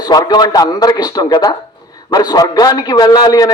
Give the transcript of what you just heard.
స్వర్గం అంటే అందరికి ఇష్టం కదా. మరి స్వర్గానికి వెళ్ళాలి అనే